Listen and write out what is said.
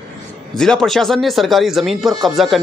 जिला प्रशासन ने सरकारी जमीन पर कब्जा करने।